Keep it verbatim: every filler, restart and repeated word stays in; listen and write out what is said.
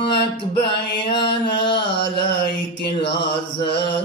لك بين عليك العذاب.